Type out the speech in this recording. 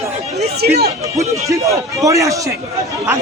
Police ছিল, পরে আসছে।